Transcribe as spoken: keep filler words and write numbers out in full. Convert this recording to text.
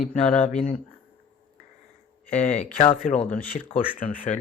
İbn Arabi'nin e, kafir olduğunu, şirk koştuğunu söylüyor.